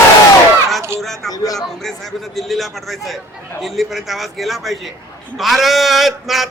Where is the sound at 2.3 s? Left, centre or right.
Centre.